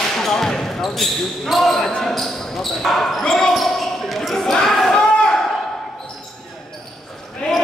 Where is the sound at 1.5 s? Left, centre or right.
Centre.